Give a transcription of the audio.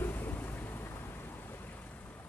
(no speech)